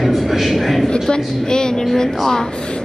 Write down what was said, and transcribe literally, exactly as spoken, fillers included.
It went in and went off.